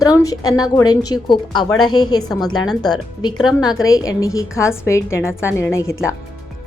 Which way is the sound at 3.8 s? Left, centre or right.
Centre.